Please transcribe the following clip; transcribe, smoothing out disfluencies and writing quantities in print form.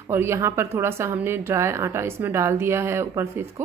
और यहाँ पर थोड़ा सा हमने ड्राई आटा इसमें डाल दिया है ऊपर से इसको।